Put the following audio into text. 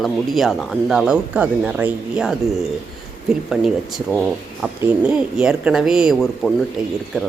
முடியாதாம். அந்த அளவுக்கு அது நிறைய அது ஃபில் பண்ணி வச்சிரும் அப்படின்னு ஏற்கனவே ஒரு பொண்ணுகிட்ட இருக்கிற.